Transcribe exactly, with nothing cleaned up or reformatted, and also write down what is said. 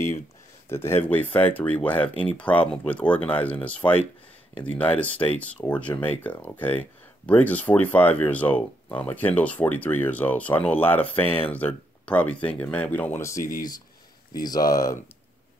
That the Heavyweight Factory will have any problems with organizing this fight in the United States or Jamaica, okay? Briggs is forty-five years old. Um, Oquendo's forty-three years old. So I know a lot of fans, they're probably thinking, man, we don't want to see these, these uh,